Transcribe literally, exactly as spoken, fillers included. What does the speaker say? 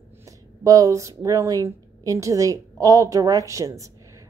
bows reeling into the all directions.